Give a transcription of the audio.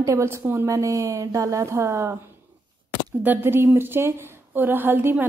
Table spoon मैंने डाला था दरदरी मिर्चें और हल्दी। मैंने।